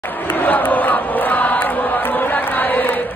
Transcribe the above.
Vamos, vamos, vamos, vamos la cae.